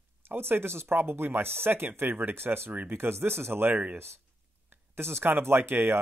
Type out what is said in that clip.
I would say this is probably my second favorite accessory because this is hilarious. This is kind of like a